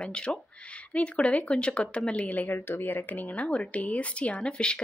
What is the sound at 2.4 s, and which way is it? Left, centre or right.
Speech, left.